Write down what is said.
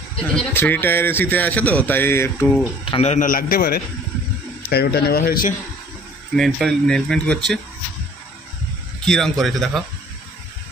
3 tyre এসিতে আছে তো, তাই একটু ঠান্ডা ঠান্ডা লাগতে পারে, তাই ওটা নেওয়া হয়েছে। নেল পেন্ট করছে, কী রং করেছে দেখো।